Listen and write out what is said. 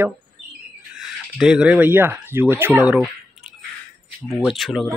देख रहे भैया, यू अच्छो लग रो, वो अच्छो लग रो।